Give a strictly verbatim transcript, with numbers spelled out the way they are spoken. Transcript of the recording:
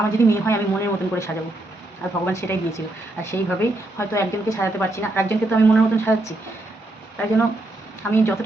আমার যদি মেয়ে হয় আমি মনের মতন করে সাজাবো, আর ভগবান সেটাই দিয়েছিল। আর সেইভাবেই হয়তো একজনকে সাজাতে পারছি না, একজনকে তো আমি মনের মতন সাজাচ্ছি। তাই জন্য আমি যত।